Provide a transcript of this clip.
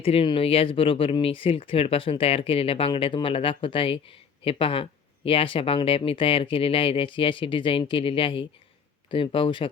मैत्रिणींनो, याचबरोबर मी सिल्क थ्रेडपासून तयार केलेल्या बांगड्या तुम्हाला दाखवत आहे. हे पहा, या अशा बांगड्या मी तयार केलेल्या आहेत. याची अशी डिझाईन केलेली आहे, तुम्ही पाहू शकता.